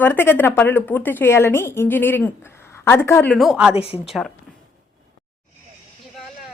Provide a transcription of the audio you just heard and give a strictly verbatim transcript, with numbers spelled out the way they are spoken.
త్వరితగతిన పనులు పూర్తి చేయాలని ఇంజనీరింగ్ అధికారులను ఆదేశించారు. ఇవాళ.